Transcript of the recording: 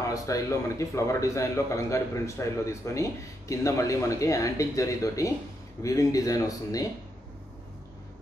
స్టైల్లో మనకి ఫ్లవర్ డిజైన్లో కలంకారీ ప్రింట్ స్టైల్లో తీసుకొని కింద మళ్ళీ మనకి యాంటిక్ జరీతోటి వీవింగ్ డిజైన్ వస్తుంది.